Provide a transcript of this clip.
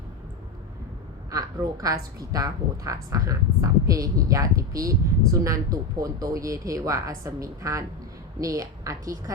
Arogā sukhitā hotha saha sabbehi ñātibhi. Suṇantu bhonto ye devā asmiṃ ṭhāne